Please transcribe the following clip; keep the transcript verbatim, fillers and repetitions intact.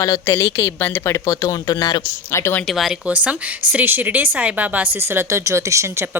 తెలియక ఇబ్బంది పడిపోతూ ఉంటున్నారు. అటువంటి వారి కోసం శ్రీ షిరిడి సాయిబాబా ఆశీస్సులతో జ్యోతిష్యం చెప్ప.